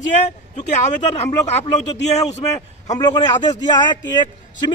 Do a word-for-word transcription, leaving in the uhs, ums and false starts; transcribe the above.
क्योंकि आवेदन हम लोग आप लोग जो दिए हैं उसमें हम लोगों ने आदेश दिया है कि एक सीमित।